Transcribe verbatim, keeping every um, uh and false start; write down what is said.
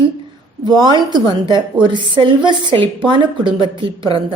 வாழ்ந்து வந்த ஒரு செல்வ செழிப்பான குடும்பத்தில் பிறந்தார்.